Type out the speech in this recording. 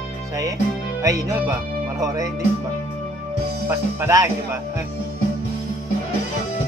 Saya? Ay, ino ba? Marore, di ba? Pas padaing ba?